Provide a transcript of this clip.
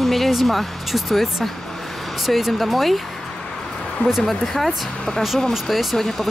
Мере, зима чувствуется. Все, идем домой. Будем отдыхать. Покажу вам, что я сегодня.